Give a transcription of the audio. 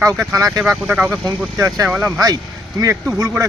কাউকে থানাকে বা কোথাও কাউকে ফোন করতে যাচ্ছে। আমি বললাম ভাই তুমি একটু ভুল করে।